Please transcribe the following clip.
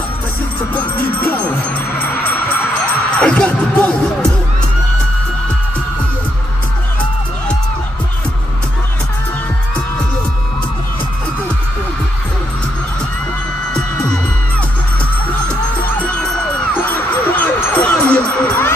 I got the fire.